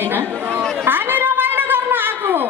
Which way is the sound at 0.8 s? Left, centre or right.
Right.